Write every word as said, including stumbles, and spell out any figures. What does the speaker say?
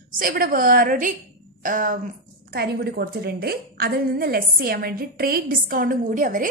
So ഇവിടെ വേറൊരു കാര്യം കൂടി കൊടുത്തിട്ടുണ്ട്. അതിൽ നിന്ന് ലെസ് ചെയ്യാൻ വേണ്ടി ട്രേഡ് ഡിസ്കൗണ്ടും കൂടി അവർ.